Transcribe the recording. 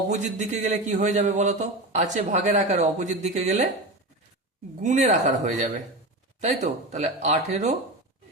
Opposite দিকে গেলে কি হয়ে যাবে বলতো? আছে ভাগের আকারে, অপোজিট দিকে গেলে গুণের আকার হয়ে যাবে, তাই তো? তাহলে 18।